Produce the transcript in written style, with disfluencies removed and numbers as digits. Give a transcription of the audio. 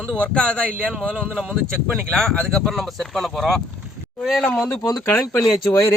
வந்து ஒர்க் ஆகுதா இல்லையான்னு முதல்ல வந்து நம்ம வந்து செக் பண்ணிக்கலாம். அதுக்கப்புறம் நம்ம செட் பண்ண போகிறோம். நம்ம வந்து இப்போ வந்து கனெக்ட் பண்ணியாச்சு ஒயரு.